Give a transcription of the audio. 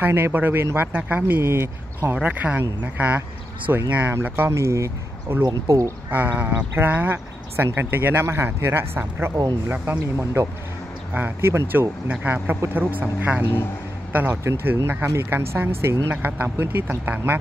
ภายในบริเวณวัดนะคะมีหอระฆังนะคะ สวยงามแล้วก็มีหลวงปู่ พระสังกัจจยนมหาเถระ3พระองค์ แล้วก็มีมณฑป ที่บรรจุนะคะพระพุทธรูปสำคัญตลอดจนถึงนะคะมีการสร้างสิงห์นะคะตามพื้นที่ต่างๆมาก